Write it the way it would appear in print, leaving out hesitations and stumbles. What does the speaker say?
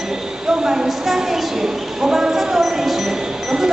4番吉田選手、5番佐藤選手、6番。